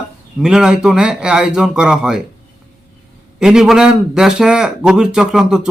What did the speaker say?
মিলনায়তনে এ আয়োজন করা হয়। এনি বলেন, দেশে গভীর চক্রান্ত।